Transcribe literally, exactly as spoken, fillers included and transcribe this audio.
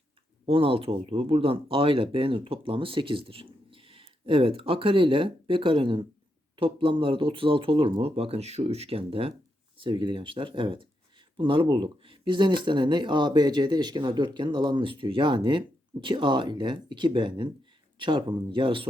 on altı oldu. Buradan A ile B'nin toplamı sekizdir. Evet, A kare ile B karenin toplamları da otuz altı olur mu? Bakın şu üçgende sevgili gençler. Evet. Bunları bulduk. Bizden istenen ne? A, B, C, D eşkenar dörtgenin alanını istiyor. Yani iki A ile iki B'nin çarpımının yarısı.